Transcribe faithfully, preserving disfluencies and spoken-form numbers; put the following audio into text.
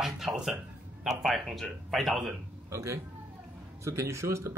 Five thousand, not five hundred, five thousand. Okay. So can you show us the